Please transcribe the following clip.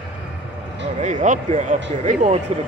Oh, they up there, up there. They going to the